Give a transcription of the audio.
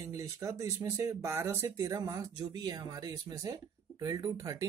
English का, तो इसमें से 12 से 13 मार्क्स जो भी है हमारे, इसमें से 12 to 13।